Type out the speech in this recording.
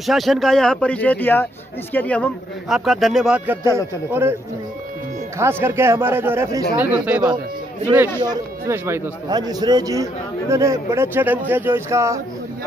शासन का यहाँ परिचय दिया, इसके लिए हम आपका धन्यवाद करते हैं। और खास करके हमारे जो रेफरी साहब, बिल्कुल सही बात है, सुरेश भाई दोस्तों, हाँ जी सुरेश जी, उन्होंने बड़े अच्छे ढंग से जो इसका।